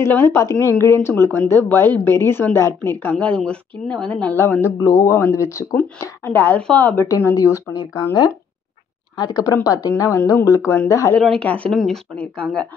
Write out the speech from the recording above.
இதில் வந்து பார்த்திங்கன்னா இன்க்ரீடியன்ஸ் உங்களுக்கு வந்து வைல்ட் பெரிஸ் வந்து ஆட் பண்ணியிருக்காங்க. அது உங்கள் ஸ்கின்னை வந்து நல்லா வந்து க்ளோவாக வந்து வச்சுக்கும். அண்ட் ஆல்ஃபா அர்புட்டின் வந்து யூஸ் பண்ணியிருக்காங்க. அதுக்கப்புறம் பார்த்திங்கன்னா வந்து உங்களுக்கு வந்து ஹைலரானிக் ஆசிடும் யூஸ் பண்ணியிருக்காங்க.